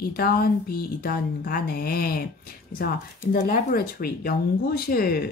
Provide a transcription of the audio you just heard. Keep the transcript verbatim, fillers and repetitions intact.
이던 B이던 간에. 그래서 in the laboratory, 연구실.